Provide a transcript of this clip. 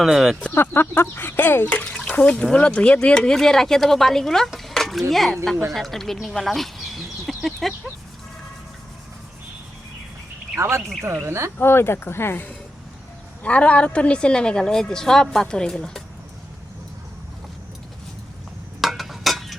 এই খুদগুলো ধুয়ে ধুয়ে ধুয়ে ধুয়ে রাখিয়ে দেবো বালিগুলো দিয়ে, তারপর সে একটা বিল্ডিং বানাবে। আবার ধুতে হবে না? ওই দেখো, হ্যাঁ, আরো আরো তোর নিচে নেমে গেল। এই যে সব পাথর এগুলো।